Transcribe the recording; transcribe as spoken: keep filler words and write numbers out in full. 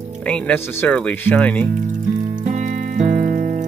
Ain't necessarily shiny.